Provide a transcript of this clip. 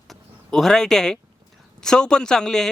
Variety आहे, चव पण चांगली आहे.